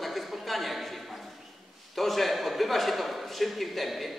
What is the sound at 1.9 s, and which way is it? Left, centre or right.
A man's voice, centre.